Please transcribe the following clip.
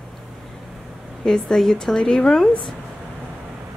Here's the utility rooms.